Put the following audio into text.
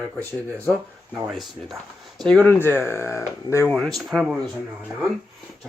할 것에 대해서 나와 있습니다. 자, 이거를 이제 내용을 칠판을 보면서 설명하면, 자,